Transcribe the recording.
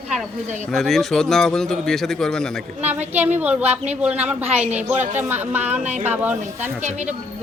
খারাপ হয়ে যায়। মানে ঋণ শোধ না হওয়া পর্যন্ত কি বিয়ে শাদী করবেন না নাকি? না ভাই, কি আমি বলবো, আপনি বলেন। আমার ভাই নেই, বড় একটা মা নাই, বাবাও নেই, তো আমি কি আমি এটা?